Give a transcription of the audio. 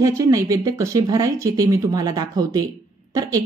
ह्याचे नैवेद्य कसे भरायचे ते मी तुम्हाला दाखवते. तर एक